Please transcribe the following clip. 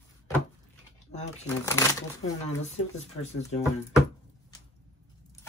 Wow, Cancer. What's going on? Let's see what this person's doing.